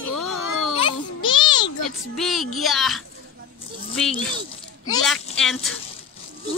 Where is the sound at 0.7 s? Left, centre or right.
Centre.